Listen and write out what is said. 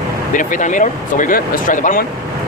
Didn't fit our mirror, so we're good. Let's try the bottom one.